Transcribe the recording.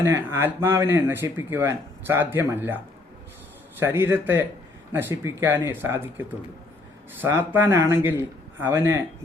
ആത്മാവിനെ നശിപ്പിക്കുവാൻ സാധ്യമല്ല, ശരീരത്തെ നശിപ്പിക്കാനേ സാധിക്കത്തുള്ളൂ. സാത്താനാണെങ്കിൽ അവന്